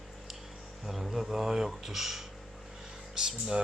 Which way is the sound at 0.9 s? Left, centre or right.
Centre.